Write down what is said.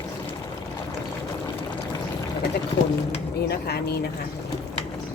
แล้วก็จะคนนี่นะคะนี่นะคะ